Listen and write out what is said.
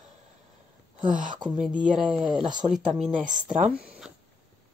come dire, la solita minestra.